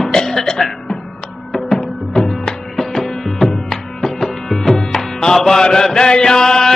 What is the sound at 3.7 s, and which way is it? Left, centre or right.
Music, centre.